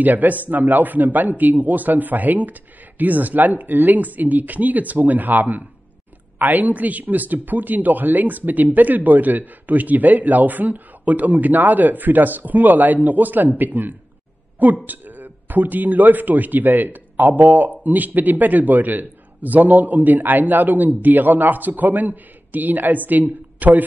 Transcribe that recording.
Der Westen am laufenden Band gegen Russland verhängt, dieses Land längst in die Knie gezwungen haben. Eigentlich müsste Putin doch längst mit dem Bettelbeutel durch die Welt laufen und um Gnade für das hungerleidende Russland bitten. Gut, Putin läuft durch die Welt, aber nicht mit dem Bettelbeutel, sondern um den Einladungen derer nachzukommen, die ihn als den Teufel